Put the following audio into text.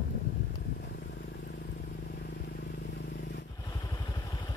(no speech)